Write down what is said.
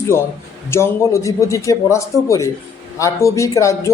জন জঙ্গল অধিপতিকে পরাস্ত করে আটবিক রাজ্য।